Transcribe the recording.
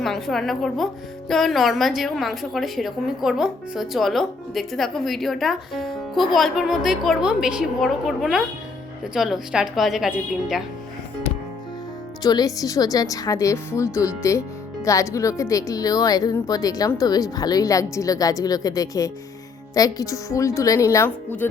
মাংস রান্না করব। তো নর্মাল যেরকম মাংস করে সেরকমই করব। সো চলো দেখতে থাকো ভিডিওটা, খুব অল্পের মধ্যেই করব, বেশি বড় করব না। তো চলো স্টার্ট করা যাক আজকের দিনটা। চলে এসেছি সোজা ছাদে ফুল তুলতে। গাছগুলোকে দেখলেও এতদিন পর দেখলাম তো বেশ ভালোই লাগছিল গাছগুলোকে দেখে, তাই কিছু ফুল তুলে নিলাম পুজো।